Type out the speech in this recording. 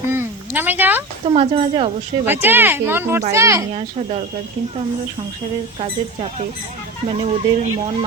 নামে যাও। তো মাঝে মাঝে অবশ্যই বাচ্চাদেরকে এরকম বাইরে নিয়ে আসা দরকার, কিন্তু আমরা সংসারের কাজের চাপে মানে ওদের মন।